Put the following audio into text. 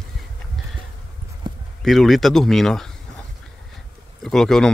Pirulita dormindo, ó. Eu coloquei o nome.